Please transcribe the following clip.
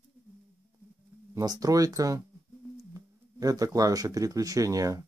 Настройка. Это клавиша переключения.